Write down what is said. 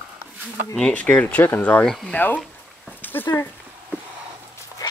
You ain't scared of chickens, are you? No. But they're...